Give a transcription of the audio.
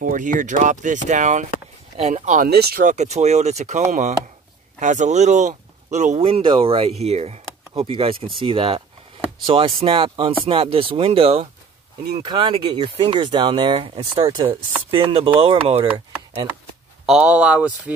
Board here, drop this down, and on this truck, a Toyota Tacoma has a little window right here. Hope you guys can see that. So I unsnap this window, and you can kind of get your fingers down there and start to spin the blower motor. And all I was